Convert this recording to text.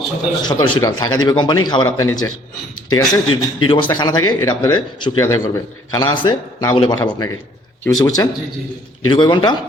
1700 Real. থাকা দিবে company, খাবার আপনার নিজের, ঠিক আছে? যদি ডিউটি অবস্থা খানা থাকে, এটা আপনাদের শুক্রিয়া আদায় করবে। খানা আছে না বলে পাঠাবো আপনাকে, কি বুঝতে বুঝছেন? ডিউটি কয় ঘন্টা?